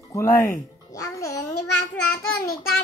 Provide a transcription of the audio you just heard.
कसलाई?